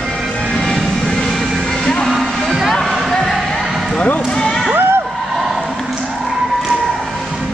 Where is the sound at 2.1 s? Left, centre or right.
Centre.